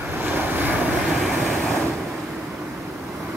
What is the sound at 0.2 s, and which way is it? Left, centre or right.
Waves, right.